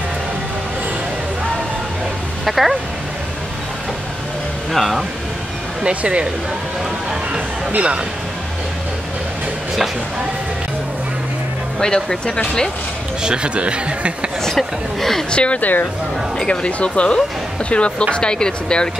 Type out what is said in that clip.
Lekker? Ja. Nee, serieus. Prima. Zesje. Hoe heet ook weer? Tip en flip? Shiverter. Shiverter. Ik heb risotto. Als jullie mijn vlogs kijken, dit is de derde keer.